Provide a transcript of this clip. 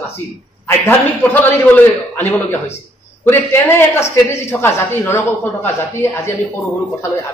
নাছিল, আধ্যাত্মিক পথত আনিবলগীয়া হৈছিল। গতিকে তেনে এটা ষ্ট্ৰেটেজি থকা জাতি, ৰণকৌশল থকা জাতিয়ে আজি আমি সৰু সৰু কথালৈ।